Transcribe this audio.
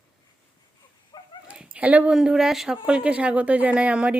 Hello বন্ধুরা, সকলকে স্বাগত জানাই আমার।